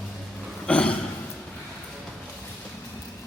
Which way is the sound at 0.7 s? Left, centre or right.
Centre.